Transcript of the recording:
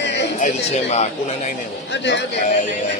အဲ့ဒီချင်းမှာကိုနိုင်နိုင်နဲ့ပေါ့ ဟုတ်တယ်ဟုတ်တယ်။ အဲ။